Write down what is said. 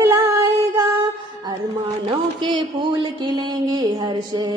लाएगा। अरमानों के फूल खिलेंगे, हर शहर।